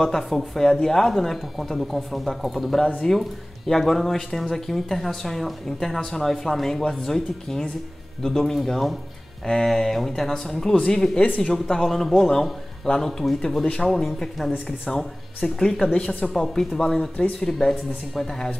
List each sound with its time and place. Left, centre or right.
0.0 s speech: centre
13.2 s speech: centre